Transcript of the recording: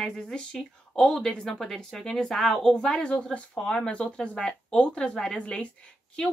Existir, ou deles não poderem se organizar, ou várias outras formas, outras várias leis que o